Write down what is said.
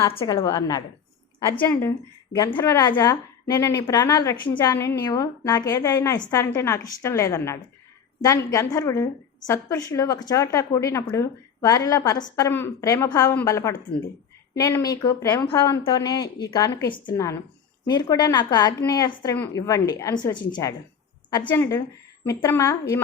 మార్చగలవు అన్నాడు. అర్జునుడు, గంధర్వరాజా, నేను నీ ప్రాణాలు రక్షించానని నీవు నాకేదైనా ఇస్తానంటే నాకు ఇష్టం లేదన్నాడు. దానికి గంధర్వుడు, సత్పురుషులు ఒకచోట కూడినప్పుడు వారిలో పరస్పరం ప్రేమభావం బలపడుతుంది. నేను మీకు ప్రేమభావంతోనే ఈ కానుక ఇస్తున్నాను. మీరు కూడా నాకు ఆగ్నేయాస్త్రం ఇవ్వండి అని సూచించాడు. అర్జునుడు, మిత్రమా, ఈ